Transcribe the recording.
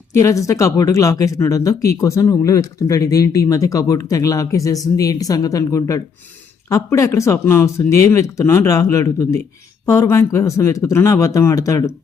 తీరా చూస్తే కబోర్డుకి లాక్ వేసి ఉండడంతో కీ కోసం రూమ్లో వెతుకుతుంటాడు. ఇదేంటి ఈ మధ్య కబోర్డుకి తెగ లాకేసేస్తుంది, ఏంటి సంగతి అనుకుంటాడు. అప్పుడే అక్కడ స్వప్న వస్తుంది. ఏం వెతుకుతున్నావు అని రాహుల్ అడుగుతుంది. పవర్ బ్యాంక్ కోసం వెతుకుతున్నాను అబద్ధం ఆడతాడు.